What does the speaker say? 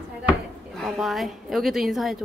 잘 가요. 바이바이. 여기도 인사해줘.